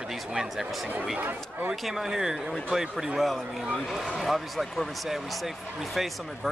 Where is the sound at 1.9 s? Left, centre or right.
Centre.